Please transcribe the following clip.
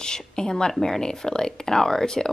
And let it marinate for like an hour or two.